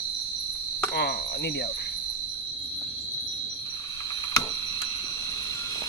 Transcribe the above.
Ah, ini dia.